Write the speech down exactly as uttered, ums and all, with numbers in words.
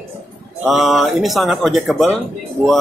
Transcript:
Uh, ini sangat ojekable buat.